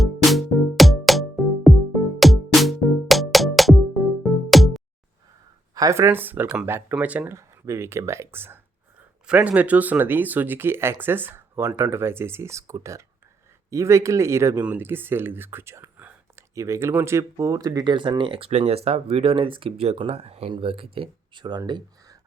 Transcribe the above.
Hi friends, welcome back to my channel BVK Bikes. Friends, మీరు చూస్తున్నది Suzuki Access 125 cc scooter. ఈ వెహికల్ని ఈరోజు మీ ముందుకి సేల్కి తీసుకొచ్చాను. ఈ వెహికల్ గురించి పూర్తి డీటెయిల్స్ అన్నీ ఎక్స్ప్లెయిన్ చేస్తా. వీడియో అనేది స్కిప్ చేయకుండా ఎండ్ వరకు అయితే చూడండి.